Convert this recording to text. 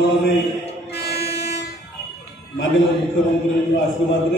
ମାନ୍ୟବର ମୁଖ୍ୟମନ୍ତ୍ରୀଙ୍କ ଆଶୀର୍ବାଦରେ।